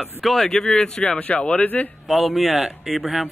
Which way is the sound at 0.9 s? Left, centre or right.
Left.